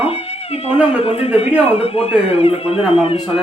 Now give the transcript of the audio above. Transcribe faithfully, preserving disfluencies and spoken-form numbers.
இப்போ வந்து உங்களுக்கு வந்து இந்த வீடியோ வந்து போட்டு உங்களுக்கு வந்து நம்ம வந்து சொல்ல.